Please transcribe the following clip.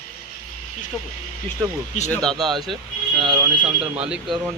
কৃষ্ণপুর। কৃষ্ণপুর যে দাদা আছে, রনি সাউন্ডের মালিক। রনি।